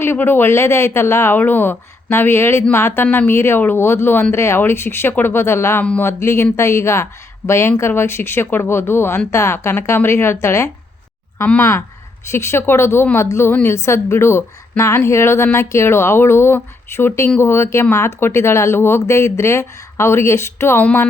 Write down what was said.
ಬಿಡು, ಒಳ್ಳೇದೇ ಆಯ್ತಲ್ಲ. ಅವಳು ನಾವು ಹೇಳಿದ ಮಾತನ್ನು ಮೀರಿ ಅವಳು ಹೋದ್ಲು ಅಂದರೆ ಅವಳಿಗೆ ಶಿಕ್ಷೆ ಕೊಡ್ಬೋದಲ್ಲ, ಮೊದಲಿಗಿಂತ ಈಗ ಭಯಂಕರವಾಗಿ ಶಿಕ್ಷೆ ಕೊಡ್ಬೋದು ಅಂತ ಕನಕಾಂಬರಿ ಹೇಳ್ತಾಳೆ. ಅಮ್ಮ, ಶಿಕ್ಷೆ ಕೊಡೋದು ಮೊದಲು ನಿಲ್ಸೋದು ಬಿಡು, ನಾನು ಹೇಳೋದನ್ನು ಕೇಳು. ಅವಳು ಶೂಟಿಂಗ್ ಹೋಗೋಕ್ಕೆ ಮಾತು ಕೊಟ್ಟಿದ್ದಾಳೆ, ಅಲ್ಲಿ ಹೋಗದೇ ಇದ್ದರೆ ಅವ್ರಿಗೆ ಎಷ್ಟು ಅವಮಾನ.